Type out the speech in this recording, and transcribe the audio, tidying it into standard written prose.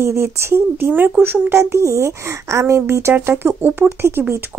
দিয়ে দিচ্ছি। ডিমের কুসুমটা দিয়ে আমি বিটারটাকে উপর থেকে বিট।